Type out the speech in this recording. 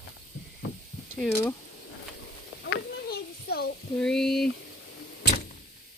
2, I wash my hands with soap. 3.